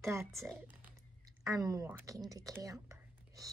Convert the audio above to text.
That's it. I'm walking to camp.